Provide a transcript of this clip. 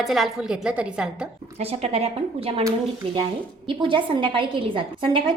लाल फुल घेतलं तरी चालतं. अशा प्रकारे आपण पूजा मांडून घेतलेली आहे. ही पूजा संध्याकाळी केली जाते. संध्याकाळी.